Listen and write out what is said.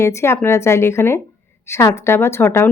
নিয়েছি, আপনারা চাইলে এখানে 7টা বা 6টাও।